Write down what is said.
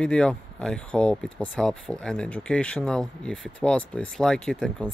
Video. I hope it was helpful and educational. If it was, please like it and consider.